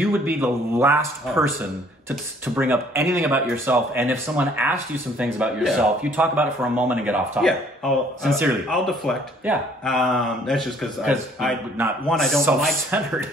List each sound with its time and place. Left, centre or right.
0.1 s speech: centre